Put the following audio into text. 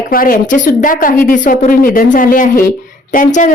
गायकवाड यांचे सुद्धा काही दिवसापूर्वी निधन झाले आहे. त्यांच्या.